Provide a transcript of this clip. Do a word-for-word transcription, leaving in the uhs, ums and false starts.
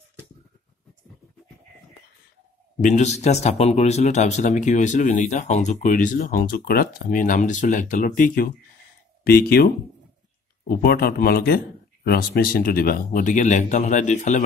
বিন্দুকেইটা স্থাপন কৰিছিলোঁ। তাৰপিছত আমি কি কৰিছিলোঁ? বিন্দুকেইটা সংযোগ কৰি দিছিলোঁ। সংযোগ কৰাত আমি নাম দিছিলোঁ একডালৰ P Q. P Q ওপৰত আৰু তোমালোকে ৰশ্মিৰ চিনটো দিবা। গতিকে লেখডাল সদায় দুইফালে।